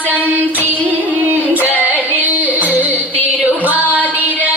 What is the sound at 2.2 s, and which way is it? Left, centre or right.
Music, right.